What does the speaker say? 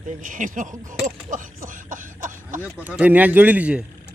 এই ন্যাচ জড়িয়ে লিছে।